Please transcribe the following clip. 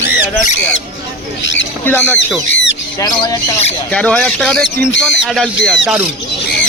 Adult pair. কি দাম রাখছো? 13,000 টাকা পেয়ার। 13,000 টাকাতে crimson adult pair, দারুণ।